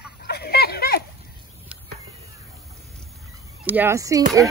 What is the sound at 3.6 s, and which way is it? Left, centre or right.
Speech, centre.